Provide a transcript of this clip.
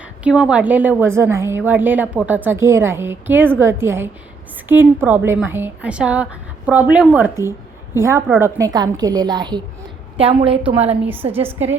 किंवा वाढलेलं वजन आहे, वाढलेला पोटाचा घेर आहे, केस गळती आहे, स्किन प्रॉब्लेम आहे, अशा प्रॉब्लेमवरती ह्या प्रॉडक्टने काम केलेलं आहे. त्यामुळे तुम्हाला मी सजेस्ट करेल.